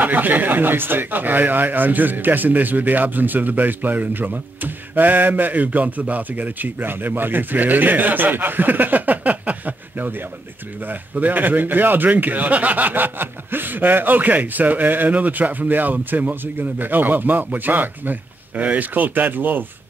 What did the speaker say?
Acoustic. I'm just guessing this with the absence of the bass player and drummer, who've gone to the bar to get a cheap round in while you three are in here. No, they haven't. They threw there. But they are drinking. Okay, so another track from the album. Tim, what's it going to be? Oh, well, Mark, whichever. Mark. It's called Dead Love.